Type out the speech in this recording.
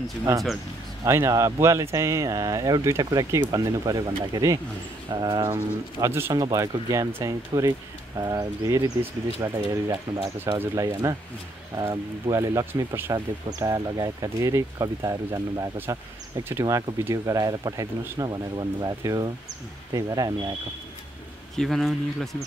होइन, बुवाले चाहिँ एउटा दुईवटा कुरा के भनिदिनु पर्यो भन्दाखेरि हजुरसँग भएको ज्ञान चाहिँ थोरै धेरै देश विदेशबाट हेरिराख्नु भएको छ हजुरलाई होइन। बुवाले लक्ष्मी प्रसाद देवकोटा लगायतका धेरै कविताहरू जान्नु भएको छ, एकचोटि उहाँको भिडियो गराएर पठाइदिनुहोस् न भनेर भन्नुभएको थियो, त्यही भएर हामी आएको। के बनाउने लक्ष्मी?